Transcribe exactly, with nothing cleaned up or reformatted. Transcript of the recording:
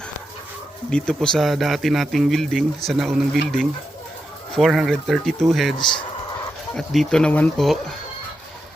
Dito po sa dati nating building, sa naunang building, four hundred thirty-two heads. At dito naman po,